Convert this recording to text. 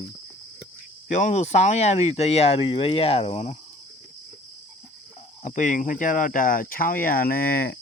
ပြောဆိုဆောင်းရာသီတရာသီပဲရတယ်ပေါ့နော်။အပင်ခကြတော့ဒါ600နဲ့။